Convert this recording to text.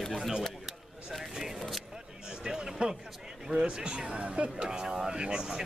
There's no way to get This energy, but he's still in a pretty commanding position. Oh my god, what am I?